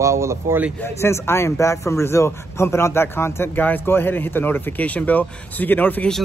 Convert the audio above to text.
Forley. Since I am back from Brazil pumping out that content, guys, go ahead and hit the notification bell so you get notifications.